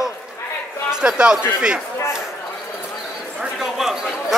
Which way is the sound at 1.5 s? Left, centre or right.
Centre.